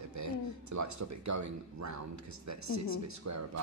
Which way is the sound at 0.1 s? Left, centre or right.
Right.